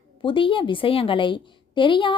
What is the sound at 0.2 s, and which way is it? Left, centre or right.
A woman's voice, centre.